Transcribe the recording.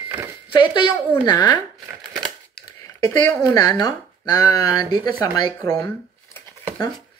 So, ito yung una. Ito yung una, no? Na dito sa Microm, no?